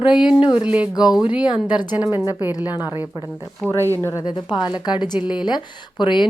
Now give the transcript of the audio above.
പുറയന്നൂരിലെ ഗൗരി അന്തർജനം എന്ന പേരിലാണ് അറിയപ്പെടുന്നത്. പുറയന്നൂർ, അതായത് പാലക്കാട് ജില്ലയിലെ.